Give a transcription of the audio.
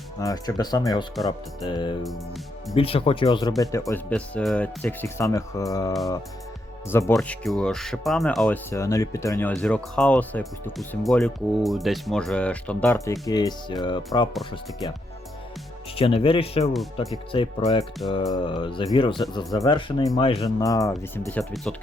Щоб саме його скораптити. Більше хочу його зробити ось без цих всіх самих заборчиків з шипами, а ось наліпити на нього зірок хаоса, якусь таку символіку, десь може штандарт якийсь, прапор, щось таке. Ще не вирішив, так як цей проект завершений майже на 80%.